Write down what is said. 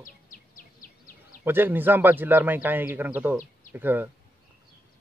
वजे एक निजामाबाद जिल्लार माई काई हेगी करन कतो एक।